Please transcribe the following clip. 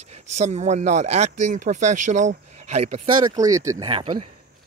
someone not acting professional. Hypothetically, it didn't happen.